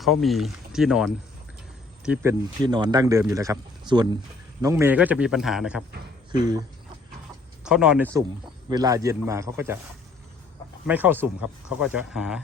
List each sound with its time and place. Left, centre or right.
0.0 s a man's voice: centre
6.3 s a man's voice: centre
10.8 s a man's voice: centre